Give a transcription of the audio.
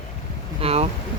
เอา